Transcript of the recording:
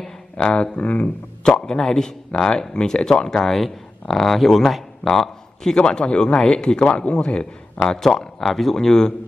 chọn cái này đi. Đấy, mình sẽ chọn cái hiệu ứng này. Đó, khi các bạn chọn hiệu ứng này ấy, thì các bạn cũng có thể chọn ví dụ như.